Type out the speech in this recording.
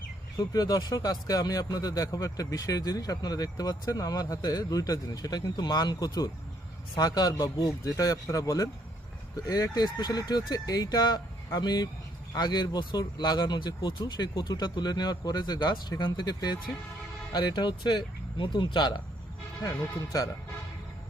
সুপ্রিয় দর্শক, আজকে আমি আপনাদের দেখাবো একটা বিশেষ জিনিস। আপনারা দেখতে পাচ্ছেন আমার হাতে দুইটা জিনিস। এটা কিন্তু মান কচুর সাকার বা বুক, যেটাই আপনারা বলেন। তো এর একটা স্পেশালিটি হচ্ছে, এইটা আমি আগের বছর লাগানো যে কচু, সেই কচুটা তুলে নেওয়ার পরে যে গাছ, সেখান থেকে পেয়েছি। আর এটা হচ্ছে নতুন চারা, হ্যাঁ, নতুন চারা।